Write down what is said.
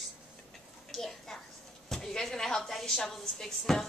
Get lost. Are you guys going to help Daddy shovel this big snow?